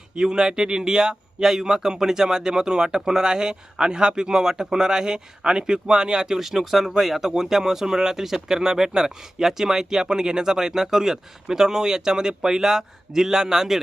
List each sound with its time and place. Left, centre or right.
0.2 s speech: right
6.4 s speech: centre